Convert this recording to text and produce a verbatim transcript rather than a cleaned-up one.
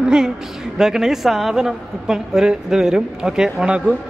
ഇതാക്കണ ഈ സാധനം ഇപ്പം ഒരു ഇത് വരും. ഓക്കെ, ഓണാക്കൂ.